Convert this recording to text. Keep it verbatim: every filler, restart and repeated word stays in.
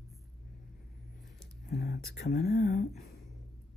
And that's coming out.